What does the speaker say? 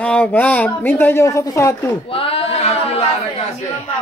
Apa? Minta jo satu-satu. Wow. Ini Avila ada kasih.